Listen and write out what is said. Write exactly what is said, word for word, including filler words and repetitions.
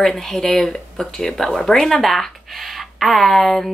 In the heyday of BookTube, but we're bringing them back. And